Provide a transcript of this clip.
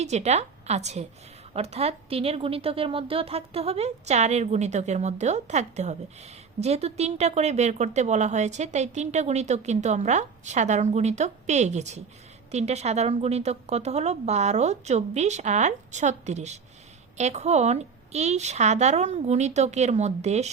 যেটা আছে, অর্থাৎ 3-এর গুণিতকের মধ্যেও থাকতে হবে, 4-এর গুণিতকের মধ্যেও থাকতে হবে। যেহেতু তিনটা করে বের করতে বলা হয়েছে, তাই তিনটা গুণিতক কিন্তু আমরা সাধারণ গুণিতক পেয়ে গেছি। তিনটা সাধারণ গুণিতক কত হলো? 12, 24 আর 36। এখন এই সাধারণ গুণিতকের মধ্যে